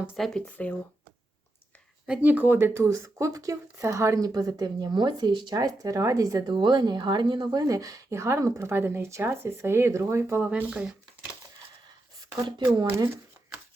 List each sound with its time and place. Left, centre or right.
0.2 s speech: centre
0.5 s speech: centre
2.0 s speech: right
6.5 s speech: right
7.5 s speech: right
10.7 s shuffling cards: centre
12.2 s speech: right